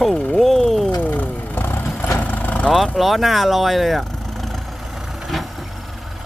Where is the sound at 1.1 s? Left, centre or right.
Left.